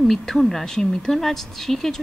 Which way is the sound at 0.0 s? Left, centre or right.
Centre.